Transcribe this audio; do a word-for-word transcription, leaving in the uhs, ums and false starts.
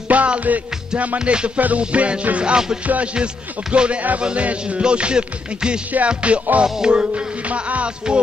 Symbolic, dominate the federal benches, alpha treasures of golden avalanches, blow shift and get shafted, awkward. Keep my eyes forward.